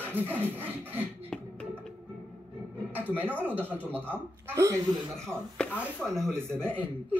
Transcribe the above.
أتمانع لو دخلت المطعم؟ أحتاج للمرحاض. أعرف أنه للزبائن.